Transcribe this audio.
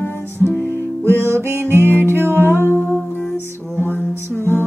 Will be near to us once more.